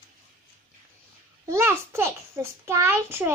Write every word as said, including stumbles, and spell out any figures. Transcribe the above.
Let's take the sky train.